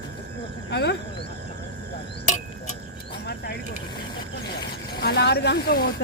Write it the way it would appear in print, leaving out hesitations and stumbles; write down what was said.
అగో ఆ లారీ దాకా పోతుంది.